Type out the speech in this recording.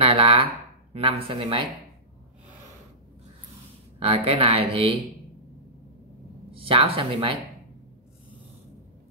Này là 5 cm. Cái này thì 6 cm.